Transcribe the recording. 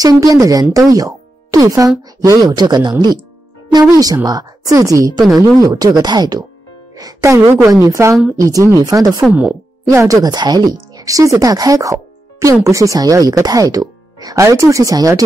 身边的人都有，对方也有这个能力，那为什么自己不能拥有这个态度？但如果女方以及女方的父母要这个彩礼，狮子大开口，并不是想要一个态度，而就是想要这。